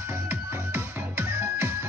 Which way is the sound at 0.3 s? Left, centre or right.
Right.